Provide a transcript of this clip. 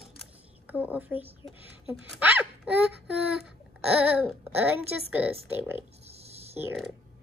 Go over here and I'm just gonna stay right here.